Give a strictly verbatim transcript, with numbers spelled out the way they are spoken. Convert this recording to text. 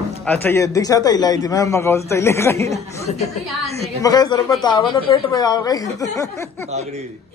अच्छा ये दीक्षा तो लाई थी मैं मगा तो ले गई। मगर सर बतावा ना पेट में आओ गई। तागड़ी।